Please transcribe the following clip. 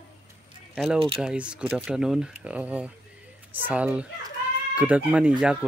Hello guys, good afternoon. Sal kwdwkmani yagulo.